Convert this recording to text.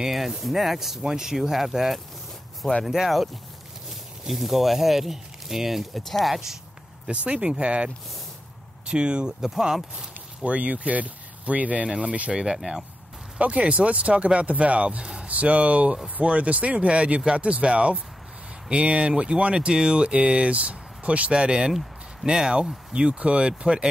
And next, once you have that flattened out, you can go ahead and attach the sleeping pad to the pump where you could breathe in, and let me show you that now. Okay, so let's talk about the valve. So for the sleeping pad, you've got this valve, and what you want to do is push that in. Now, you could put